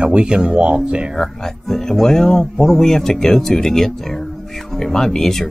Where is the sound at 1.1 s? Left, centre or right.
Centre.